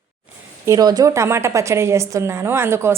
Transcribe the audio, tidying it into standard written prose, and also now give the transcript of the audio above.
ఈరోజు టమాటా పచ్చడి చేస్తున్నాను. అందుకోసం.